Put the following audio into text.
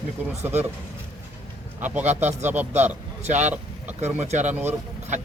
करून सदर अपघातास जबाबदार 4 कर्मचाऱ्यांवर.